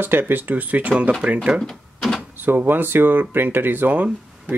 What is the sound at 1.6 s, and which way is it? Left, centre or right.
Cash register, centre.